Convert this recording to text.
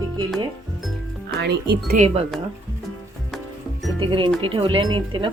केली आहे. आणि इथे बघा, इथे ग्रीन टी ठेवले आणि इथे ना.